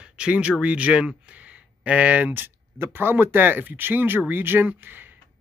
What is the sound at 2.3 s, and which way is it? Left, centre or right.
Speech, right.